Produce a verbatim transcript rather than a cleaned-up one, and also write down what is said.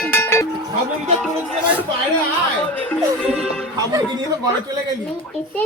খাবুলকে তুলেছি, একটু বাইরে আয়। খাবুলকে নিয়ে তো ঘরে চলে গেলি। এসে।